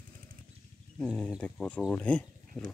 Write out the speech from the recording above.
ये देखो रोड है, रोड।